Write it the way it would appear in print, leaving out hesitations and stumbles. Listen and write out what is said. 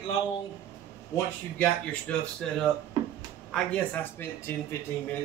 Long once you've got your stuff set up. I guess I spent 10-15 minutes.